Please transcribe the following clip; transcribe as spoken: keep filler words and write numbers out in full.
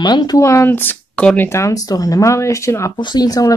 Mantuans, Cornitans, toho nemáme ještě, no a poslední.